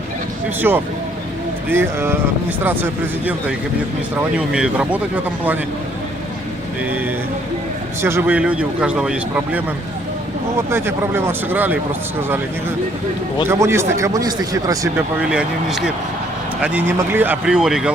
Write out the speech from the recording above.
И все. И администрация президента и кабинет министров, они умеют работать в этом плане. И все живые люди, у каждого есть проблемы. Ну вот на этих проблемах сыграли и просто сказали, не, Вот. Коммунисты хитро себя повели, они внесли, они не могли априори.